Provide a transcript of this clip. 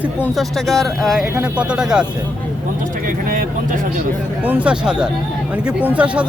50 টাকার এখানে কত টাকা আছে? 50 টাকা এখানে 50,000 আছে। 50,000, মানে কি 50,000।